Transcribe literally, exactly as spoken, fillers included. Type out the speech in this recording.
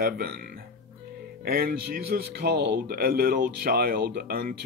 Seven. And Jesus called a little child unto